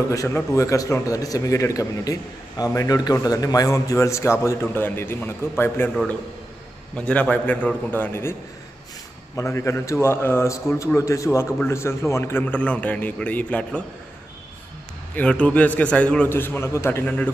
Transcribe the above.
లొకేషన్లో 2 ఎకర్స్లో ఉంటుందండి. Semi gated community, main రోడ్కే ఉంటుందండి. My home జ్యువెల్స్కి opposite ఉంటుందండి ఇది. మనకు pipe line road, Manjira pipe line రోడ్కి ఉంటుందండి ఇది. మనకి ఇక్కడ నుంచి స్కూల్స్ కూడా వచ్చేసి వాకబుల్ డిస్టెన్స్లో 1 కిలోమీటర్లో ఉంటాయండి ఇక్కడ ఈ ఫ్లాట్లో. ఇక్కడ 2 BHK size కూడా వచ్చేసి మనకు 1300.